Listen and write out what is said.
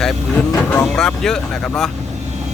ช้พื้นรองรับเยอะนะครับเนาะ